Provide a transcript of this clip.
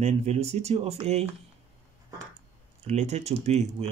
Then velocity of A related to B, we